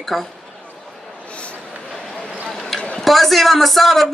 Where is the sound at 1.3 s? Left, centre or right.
Left.